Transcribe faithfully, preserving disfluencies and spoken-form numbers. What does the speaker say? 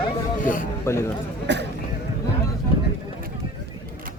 ते पलीकडचं.